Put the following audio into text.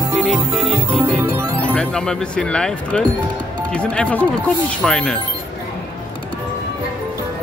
Ich bleib noch mal ein bisschen live drin. Die sind einfach so gekommen, die Schweine.